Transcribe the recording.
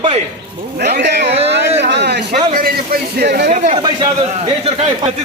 रुपये. शेतकऱ्याचे पैसे. पैसे अजून द्यायचे काय?